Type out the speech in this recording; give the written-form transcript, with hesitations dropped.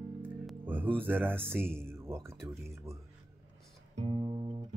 Well, who's that I see walking through these woods?